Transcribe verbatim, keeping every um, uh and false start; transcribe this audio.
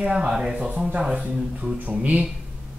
태양 아래에서 성장할 수 있는 두 종이.